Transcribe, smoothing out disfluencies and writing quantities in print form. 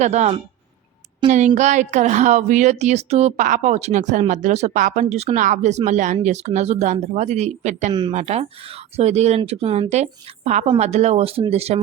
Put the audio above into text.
కదా. నేను ఇంకా ఇక్కడ వీడియో తీస్తూ పాప వచ్చింది ఒకసారి మధ్యలో. సో పాపని చూసుకుని ఆఫ్ చేసి మళ్ళీ ఆన్ చేసుకున్నా. సో దాని తర్వాత ఇది పెట్టాను అనమాట. సో ఇది ఏం చెప్తున్నానంటే పాప మధ్యలో వస్తుంది డిస్టర్బ్.